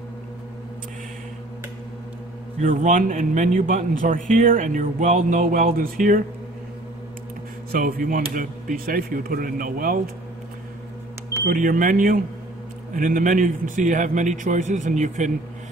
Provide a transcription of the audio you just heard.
Your run and menu buttons are here, and your weld, no weld is here. So if you wanted to be safe, you would put it in no weld. Go to your menu, and in the menu you can see you have many choices, and you can